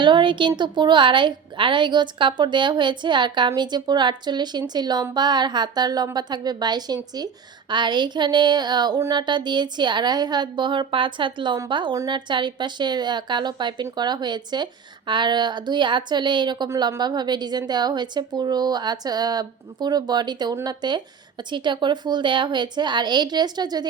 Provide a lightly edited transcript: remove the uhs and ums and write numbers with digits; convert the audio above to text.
সালোয়ারে কিন্তু পুরো আড়াই আড়াই গজ কাপড় দেওয়া হয়েছে। আর কামিজে পুরো 48 ইঞ্চি লম্বা, আর হাতার লম্বা থাকবে 22 ইঞ্চি। আর এইখানে ওড়নাটা দিয়েছি 2.5 হাত বহর 5 হাত লম্বা। ওড়নার চারিপাশে কালো পাইপিং করা হয়েছে। আর দুই আঁচলে এরকম লম্বাভাবে ডিজাইন দেওয়া হয়েছে। পুরো বডিতে ওড়নাতে ছিটা করে ফুল দেওয়া হয়েছে। আর এই ড্রেসটা যদি